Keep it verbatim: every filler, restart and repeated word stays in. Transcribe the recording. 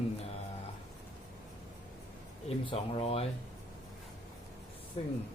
เอ็ม สองร้อย ซึ่ง